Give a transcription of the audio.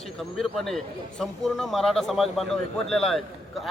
खंबीरपणे संपूर्ण मराठा समाज बांधव एकवटलेला आहे.